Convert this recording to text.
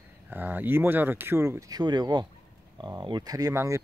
이모작으로 키우려고 울타리 막잎.